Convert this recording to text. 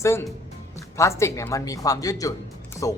ซึ่ง พลาสติกเนี่ยมันมีความยืดหยุ่นสูง